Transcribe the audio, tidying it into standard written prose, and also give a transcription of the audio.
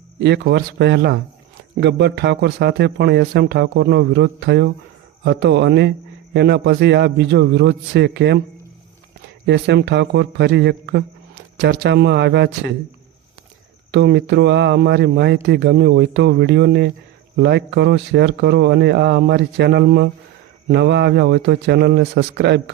એક વર્ષ પહેલાં ગબ્બર ઠાકોર સાથે પણ એસએમ ઠાકોરનો વિરોધ થયો હતો અને એના પછી આ બીજો વિરોધ છે. કેમ એસએમ ઠાકોર ફરી એક ચર્ચામાં આવ્યા છે? તો મિત્રો, આ અમારી માહિતી ગમી હોય તો વિડીયોને લાઈક કરો, શેર કરો અને આ અમારી ચેનલમાં નવા આવ્યા હોય તો ચેનલને સબસ્ક્રાઈબ.